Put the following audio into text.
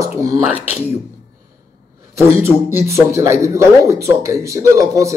To knack you for you to eat something like this. Because when we talk, you see those of us.